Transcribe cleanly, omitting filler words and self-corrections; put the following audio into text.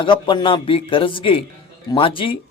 Nagappanna B Karajgi, ಮಾಜಿ.